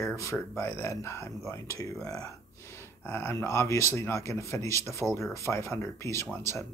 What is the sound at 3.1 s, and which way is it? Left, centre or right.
Speech, left.